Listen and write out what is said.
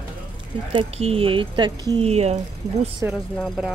И такие, и такие. Бусы разнообразные.